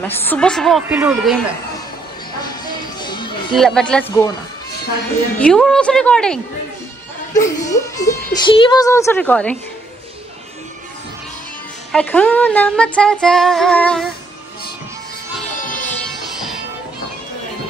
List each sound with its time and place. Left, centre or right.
0.0 s music: centre
2.6 s music: centre
3.5 s music: centre
5.4 s music: centre
7.3 s speech: centre
11.9 s music: centre
15.6 s music: left